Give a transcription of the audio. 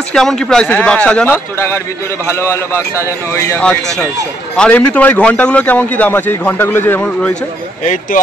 কেমন কি প্রাইস আছে বাক্স সাজানো? 500 টাকার ভিতরে ভালো ভালো বাক্স সাজানো হয়ে যাবে। আচ্ছা আচ্ছা। আর এমনি তোমার এই ঘন্টাগুলো কেমন কি দাম আছে? এই ঘন্টাগুলো যেমন রয়েছে? এই তো।